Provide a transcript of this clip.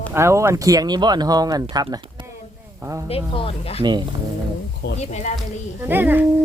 เอาอันเคียงนี่บ่อันห้องอันทับนะ แม่น ได้พรกะ นี่ ยิบไปแล้วเบลี่ นั่นได้นะ